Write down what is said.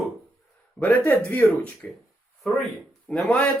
Берете дві ручки. Three. Немає.